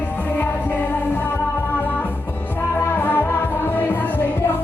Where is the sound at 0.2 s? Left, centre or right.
Left.